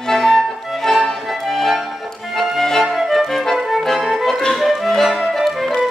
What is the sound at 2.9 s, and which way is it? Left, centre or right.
Music, centre.